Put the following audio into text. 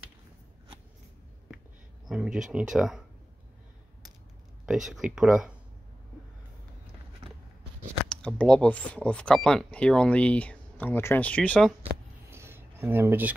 And we just need to basically put a blob of couplant here on the transducer, and then we're just